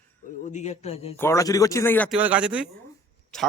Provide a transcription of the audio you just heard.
ওদিকে একটা আছে। করলা চুরি করছিস নাকি রাত্রিবেলা গাছে তুই?